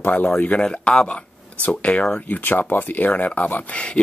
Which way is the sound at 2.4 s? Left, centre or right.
Left.